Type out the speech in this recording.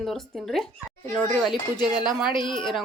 ತೋರಿಸ್ತೀನಿ ರೀ. ಇಲ್ಲಿ ನೋಡ್ರಿ, ಒಲಿ ಪೂಜೆದೆಲ್ಲ ಮಾಡಿ.